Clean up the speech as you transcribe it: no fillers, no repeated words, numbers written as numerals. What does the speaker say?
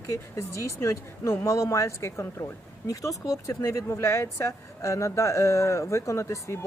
Здійснюють, ну, маломальський контроль. Ніхто з хлопців не відмовляється виконати свій.